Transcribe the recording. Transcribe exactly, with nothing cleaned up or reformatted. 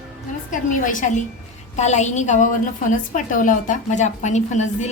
नमस्कार, मी वैशाली. काल आईनी गावावरनं फणस पाठवला होता. माझ्या आप्पांनी फणस दिला.